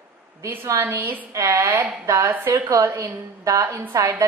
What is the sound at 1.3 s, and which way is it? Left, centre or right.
A woman's voice, right.